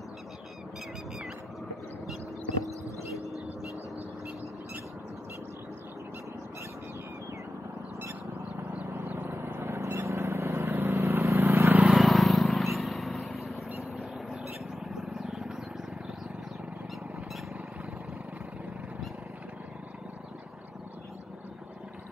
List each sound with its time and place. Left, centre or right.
8.9 s vehicle: right
9.7 s vehicle: right
11.0 s vehicle: right
11.3 s vehicle: right
11.9 s vehicle: centre
14.3 s a sound: centre